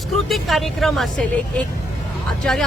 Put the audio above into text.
सांस्कृतिक कार्यक्रम असेल, एक एक आचार्य.